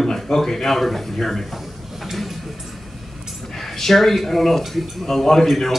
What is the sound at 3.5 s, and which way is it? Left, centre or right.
A man's voice, centre.